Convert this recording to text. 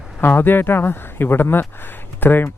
ആദ്യമായിട്ടാണ് ഇവിടുന്ന് ഇത്രയും